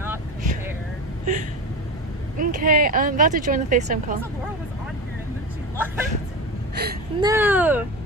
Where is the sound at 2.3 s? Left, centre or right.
Right.